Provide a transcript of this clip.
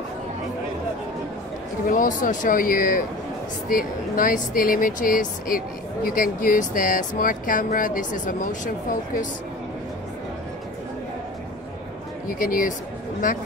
It will also show you nice still images. You can use the smart camera. This is a motion focus. You can use